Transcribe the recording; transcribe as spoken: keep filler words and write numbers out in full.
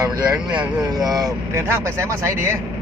แข็งแรงเลยครับ เดินทางไปไสมาไสเด้